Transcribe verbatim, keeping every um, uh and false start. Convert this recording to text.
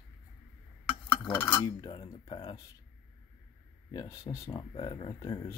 What we've done in the past. Yes, that's not bad right there, is